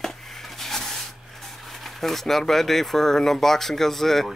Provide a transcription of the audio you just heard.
And it's not a bad day for an unboxing because